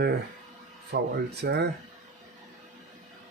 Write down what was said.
VLC.